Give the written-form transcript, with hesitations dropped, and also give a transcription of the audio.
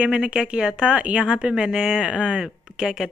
ये मैंने क्या किया था, यहाँ पे मैंने क्या कहते